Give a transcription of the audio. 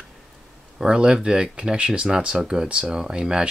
Where I live, the connection is not so good, so I imagine